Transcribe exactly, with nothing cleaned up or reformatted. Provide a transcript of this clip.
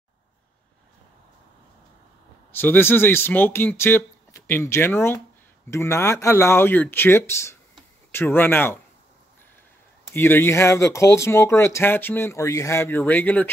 So this is a smoking tip in general. Do not allow your chips to run out. Either you have the cold smoker attachment or you have your regular